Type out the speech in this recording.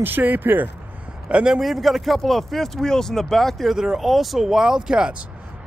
Shape here. And then we even got a couple of fifth wheels in the back there that are also Wildcats.